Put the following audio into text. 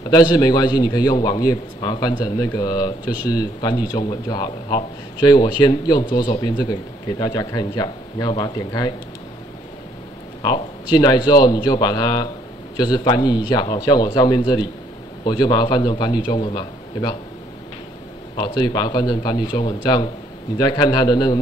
但是没关系，你可以用网页把它翻成那个就是繁体中文就好了。好，所以我先用左手边这个给大家看一下，你要把它点开。好，进来之后你就把它就是翻译一下，好，像我上面这里，我就把它翻成繁体中文嘛，有没有？好，这里把它翻成繁体中文，这样你再看它的那个。